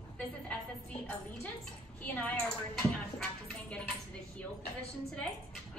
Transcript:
This is SSV Allegiant. He and I are working on practicing getting into the heel position today. We